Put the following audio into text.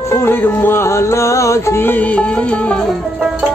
ফুলের মালা।